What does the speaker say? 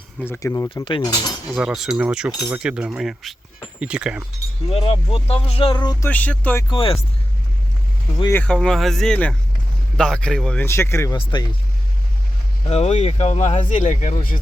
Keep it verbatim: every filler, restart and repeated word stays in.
Закинули контейнер, зараз всю мелочуху закидаємо і, і тікаємо. Ну, робота в жару, то ще той квест. Виїхав на газелі. Да, криво, він ще криво стоїть. Виїхав на газелі, короче.